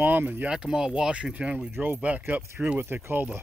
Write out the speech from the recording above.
Guam and Yakima, Washington. We drove back up through what they call the